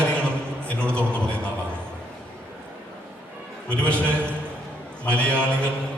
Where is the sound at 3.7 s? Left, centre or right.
Centre.